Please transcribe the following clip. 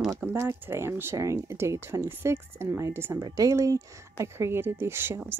Welcome back. Today I'm sharing day 26 in my December daily. I created these shelves.